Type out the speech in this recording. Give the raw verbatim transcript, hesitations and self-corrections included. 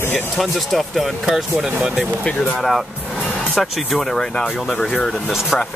Been getting tons of stuff done. Car's going in Monday. We'll figure that out. It's actually doing it right now. You'll never hear it in this traffic.